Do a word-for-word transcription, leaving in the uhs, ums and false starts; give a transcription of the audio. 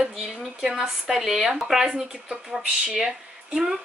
Холодильнике, на столе. Праздники тут вообще. Ему.